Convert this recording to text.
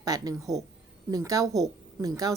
816 196 19